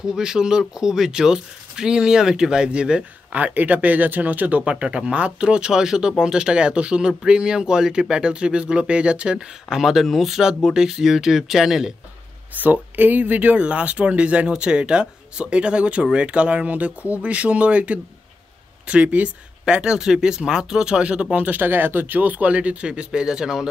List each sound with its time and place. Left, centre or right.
0.0 s speech: centre
3.3 s speech: right
9.8 s speech: centre
10.4 s speech: centre
12.5 s speech: right
19.6 s speech: centre
21.4 s speech: right
22.5 s speech: right; by 23.7 s centre